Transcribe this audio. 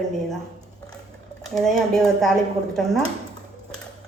வேண்டியதுதான். இதையும் அப்படியே ஒரு தாளிப்பு கொடுத்துட்டோம்னா.